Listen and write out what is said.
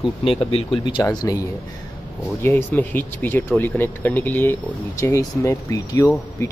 छूटने का बिल्कुल भी चांस नहीं है। और यह इसमें हिच पीछे ट्रॉली कनेक्ट करने के लिए, और नीचे है इसमें पीटीओ।